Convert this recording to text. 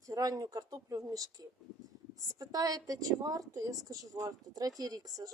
ранню картоплю в мішки. Спитаєте, чи варто, я скажу: варто. Третій рік сажаю.